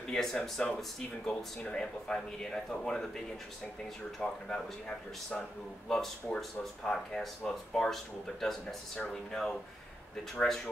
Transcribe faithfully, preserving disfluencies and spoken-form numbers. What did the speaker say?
B S M Summit with Steven Goldstein of Amplify Media, and I thought one of the big interesting things you were talking about was you have your son who loves sports, loves podcasts, loves Barstool, but doesn't necessarily know the terrestrial